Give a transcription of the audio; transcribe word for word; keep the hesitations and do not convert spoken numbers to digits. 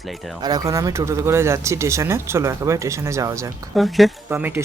আর এখন আমি টোটোতে করে যাচ্ছি স্টেশনে। চলো একেবারে স্টেশনে যাওয়া যাক। ওকে। তো আমি।